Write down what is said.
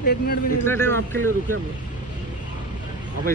एक मिनट भी नहीं। इतना टाइम आपके लिए रुके हम लोग। अब।